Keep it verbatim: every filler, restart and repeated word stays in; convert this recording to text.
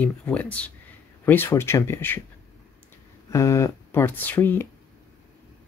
Wins. Race for Championship. Uh, part three.